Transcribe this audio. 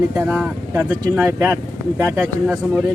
त्यांना त्यांचं चिन्ह आहे बॅट. बॅट या चिन्हासमोरील.